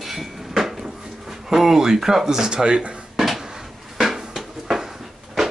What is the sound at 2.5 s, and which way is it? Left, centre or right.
Speech, right.